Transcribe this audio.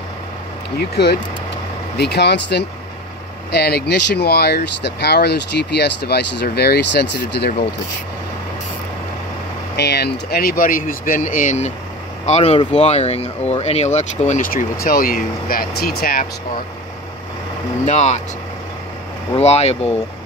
You could. The constant and ignition wires that power those GPS devices are very sensitive to their voltage. And anybody who's been in automotive wiring or any electrical industry will tell you that T-taps are not reliable.